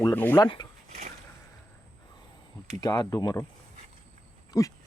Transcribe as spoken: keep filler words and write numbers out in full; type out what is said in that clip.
Ulan-ulan. Pigado maron. Uy.